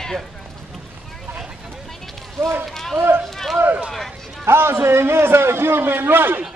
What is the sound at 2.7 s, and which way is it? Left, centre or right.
Speech, centre.